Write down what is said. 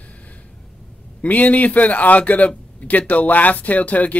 Me and Ethan are gonna get the last Telltale